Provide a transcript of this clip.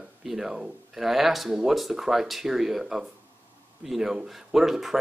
You know, and I asked him, well, what's the criteria of, you know, what are the